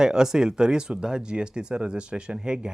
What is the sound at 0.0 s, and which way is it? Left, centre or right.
Speech, centre.